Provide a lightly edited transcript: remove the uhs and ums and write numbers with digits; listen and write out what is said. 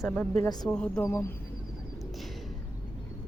Себе біля свого дому.